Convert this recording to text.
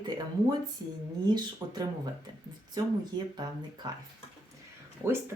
Емоції, ніж отримувати. В цьому є певний кайф. Ось.